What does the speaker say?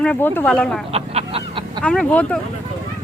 আমরা বউ তো ভালো না, আমরা বউ তো।